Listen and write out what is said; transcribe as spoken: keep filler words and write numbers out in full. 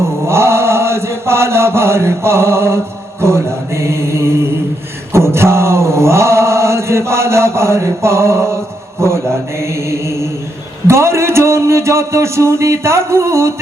আজ পালাবার পথ খোলা নেই, কোথাও আজ পালাবার পথ খোলা নেই। গর্জন যত শুনি তাগুত।